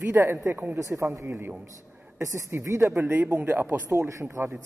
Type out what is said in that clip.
Wiederentdeckung des Evangeliums. Es ist die Wiederbelebung der apostolischen Tradition.